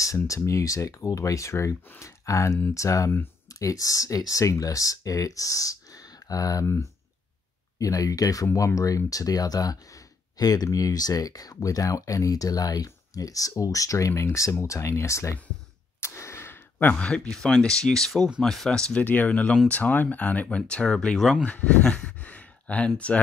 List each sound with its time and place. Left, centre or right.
0.3 s speech: left
7.8 s speech: left
16.0 s sigh: left
17.0 s speech: centre
19.0 s speech: left